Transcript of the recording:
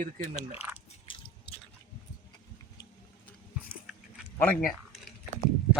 இருக்கு என்னென்ன? வணக்கங்க.